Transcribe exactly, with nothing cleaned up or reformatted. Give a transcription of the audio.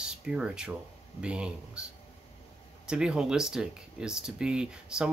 Spiritual beings. To be holistic is to be someone.